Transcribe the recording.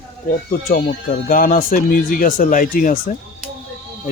কত চমৎকার গান আছে, মিউজিক আছে, লাইটিং আছে।